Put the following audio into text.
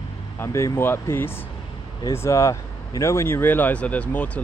and being more at peace is, you know, when you realize that there's more to